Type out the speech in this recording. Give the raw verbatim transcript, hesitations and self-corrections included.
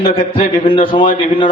ক্ষেত্রে বিভিন্ন সময় বিভিন্ন।